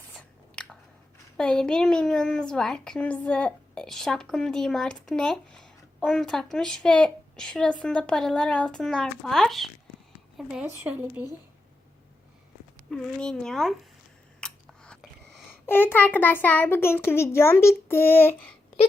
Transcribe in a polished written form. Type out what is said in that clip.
Böyle bir minyonumuz var. Kırmızı şapkamı diyeyim artık ne. Onu takmış ve şurasında paralar, altınlar var. Evet, şöyle bir minyon. Evet arkadaşlar, bugünkü videom bitti.